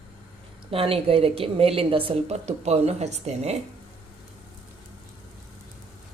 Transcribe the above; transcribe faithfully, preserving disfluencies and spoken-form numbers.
ನಾನೀಗ ಇದಕ್ಕೆ ಮೇಲಿಂದ ಸ್ವಲ್ಪ ತುಪ್ಪವನ್ನು ಹಚ್ತೇನೆ.